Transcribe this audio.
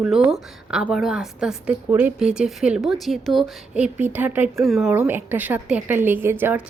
আবারও আস্তে আস্তে করে ভেজে ফেলবো, যেহেতু এই পিঠাটা একটু নরম, একটার সাথে একটা লেগে যাওয়ার।